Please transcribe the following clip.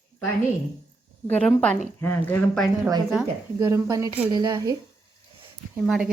पाणी. गरम पाणी. हा, गरम पाणी ठेवायचं तर बघा, त्यात. गरम पाणी ठेवलेलं आहे. हे माडगे.